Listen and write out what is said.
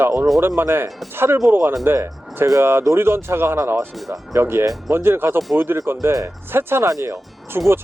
오늘 오랜만에 차를 보러 가는데 제가 노리던 차가 하나 나왔습니다. 여기에 뭔지는 가서 보여드릴 건데 새 차는 아니에요. 중고차.